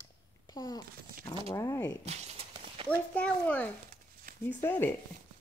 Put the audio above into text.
Pat. All right. What's that one? You said it.